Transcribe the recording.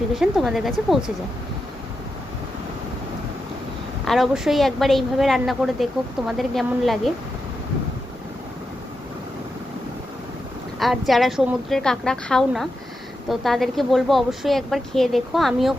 Notification তোমাদের কাছে পৌঁছে যায়। আর অবশ্যই একবার এইভাবে রান্না করে দেখো তোমাদের কেমন লাগে। আর যারা সমুদ্রের কাঁকড়া খাও না, তো তাদেরকে বলবো অবশ্যই একবার খেয়ে দেখো। আমিও।